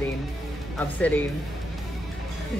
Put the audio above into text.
Of sitting.